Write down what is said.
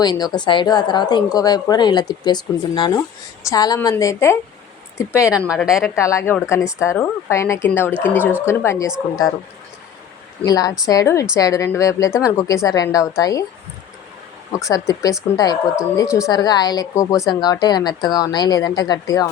పోయింది ఒక సైడు. ఆ తర్వాత ఇంకో వైపు కూడా నేను ఇలా తిప్పేసుకుంటున్నాను. చాలామంది అయితే తిప్పేయరు అనమాట, డైరెక్ట్ అలాగే ఉడకనిస్తారు. పైన కింద ఉడికింది చూసుకొని బంద్ చేసుకుంటారు. ఇలా అటు సైడు ఇటు సైడు రెండు వైపులు అయితే మనకు ఒకేసారి రెండు అవుతాయి. ఒకసారి తిప్పేసుకుంటే అయిపోతుంది. చూసారుగా, ఆయిల్ ఎక్కువ పోసాం కాబట్టి ఇలా మెత్తగా ఉన్నాయి, లేదంటే గట్టిగా.